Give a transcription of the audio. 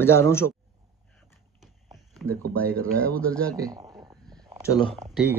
मैं जा रहा हूँ शॉप। देखो बाय कर रहा है उधर जाके। चलो ठीक है।